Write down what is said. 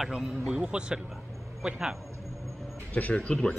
是没有好吃的了，回填。这是猪肚的。